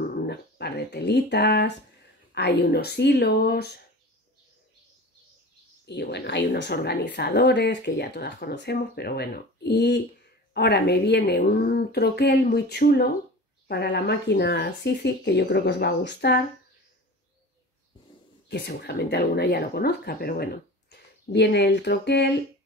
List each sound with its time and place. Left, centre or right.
0.1 s a sound: left
2.3 s speech: left
5.9 s speech: left
18.5 s speech: left